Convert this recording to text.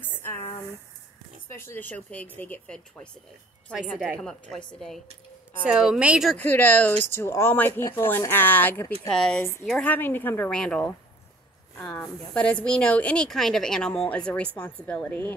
Especially the show pigs, they get fed twice a day. So you have Twice a day. To come up twice a day. So major kudos to all my people in ag, because you're having to come to Randle. But as we know, any kind of animal is a responsibility.